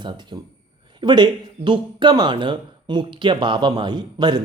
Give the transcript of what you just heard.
സാധിക്കും. ഇവിടെ ദുഃഖമാണ് മുഖ്യ ഭാവമായി വരുന്നത്.